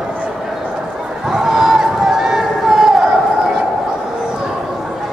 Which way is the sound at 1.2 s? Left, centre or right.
Centre.